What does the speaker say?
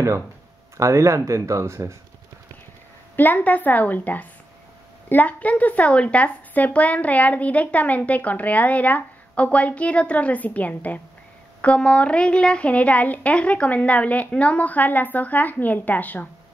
Bueno, adelante entonces. Plantas adultas. Las plantas adultas se pueden regar directamente con regadera o cualquier otro recipiente. Como regla general, es recomendable no mojar las hojas ni el tallo.